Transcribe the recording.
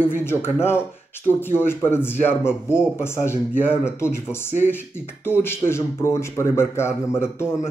Bem-vindos ao canal. Estou aqui hoje para desejar uma boa passagem de ano a todos vocês e que todos estejam prontos para embarcar na maratona.